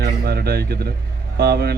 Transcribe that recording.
ഐക്യത്തിലും പാപങ്ങൾ.